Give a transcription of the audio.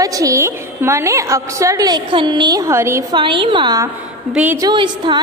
પછી મને અક્ષરલેખનની હરીફાઈમાં બીજું સ્થાન.